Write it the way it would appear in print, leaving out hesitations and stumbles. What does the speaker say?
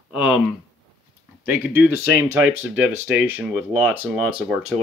They could do the same types of devastation with lots and lots of artillery.